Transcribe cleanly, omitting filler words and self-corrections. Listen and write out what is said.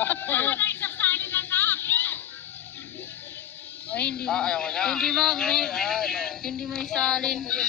Ay, hindi. Ah, ayaw ko na. Hindi may salin.